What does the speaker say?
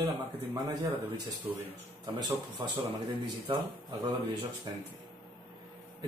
De Marketing Manager a The Bridge Studios. També soc professor de màrqueting digital al grau de videojocs Menti. He